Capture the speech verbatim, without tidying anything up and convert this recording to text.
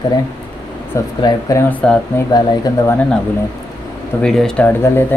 करें, सब्सक्राइब करें और साथ में ही बेल आइकन दबाना ना भूलें। तो वीडियो स्टार्ट कर लेते हैं।